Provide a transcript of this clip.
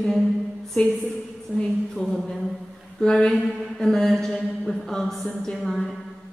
Ceaselessly forming, growing, emerging with awesome delight.